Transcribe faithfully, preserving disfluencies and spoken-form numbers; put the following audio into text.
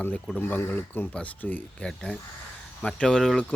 அந்த குடும்பங்களுக்கும் ஃபஸ்ட்டு கேட்டேன். மற்றவர்களுக்கும்.